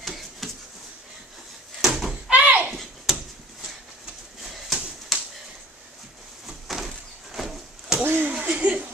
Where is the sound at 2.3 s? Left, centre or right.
Right.